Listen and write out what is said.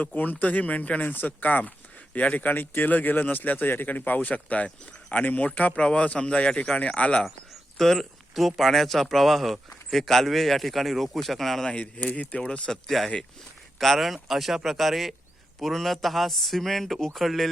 कोणतंही मेंटेनन्सचं काम या ठिकाणी केलं गेलं नसल्याचं या ठिकाणी पाहू शकताय. आणि मोठा प्रवाह समजा या ठिकाणी आला तर तो पाण्याचा प्रवाह हे कालवे या ठिकाणी रोखू शकणार नाहीत, हेही तेवढं सत्य आहे. कारण अशा प्रकारे पूर्णतः सिमेंट उखडलेले.